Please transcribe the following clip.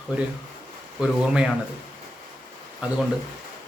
ഒരു ഓർമ്മയാണത്. അതുകൊണ്ട്.